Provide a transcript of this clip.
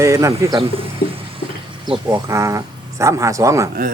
นั่นคือกัน งบออก5352อ่ะ